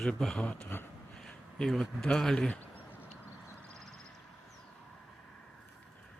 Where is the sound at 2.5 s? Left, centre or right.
Left.